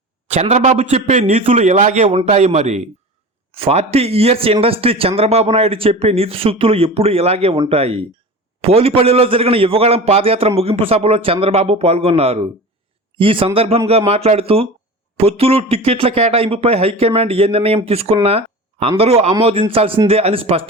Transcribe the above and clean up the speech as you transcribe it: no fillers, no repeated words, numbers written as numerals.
చంద్రబాబు చెప్పే నీతులు ఇలాగే ఉంటాయి మరి. 40 ఇయర్స్ ఇండస్ట్రీ చంద్రబాబు నాయుడు చెప్పే నీతి సూక్తులు ఎప్పుడూ ఇలాగే ఉంటాయి. పోలిపల్లిలో జరిగిన యువగళం పాదయాత్ర ముగింపు సభలో చంద్రబాబు పాల్గొన్నారు. ఈ సందర్భంగా మాట్లాడుతూ పొత్తులు, టిక్కెట్ల కేటాయింపుపై హైకమాండ్ ఏ నిర్ణయం తీసుకున్నా అందరూ ఆమోదించాల్సిందే అని స్పష్టం.